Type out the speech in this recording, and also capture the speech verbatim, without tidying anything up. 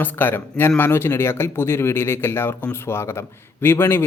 നമസ്കാരം, ഞാൻ മനോജ് നെടിയാക്കൽ. പുതിയൊരു വീഡിയോയിലേക്ക് എല്ലാവർക്കും സ്വാഗതം. വിപണി.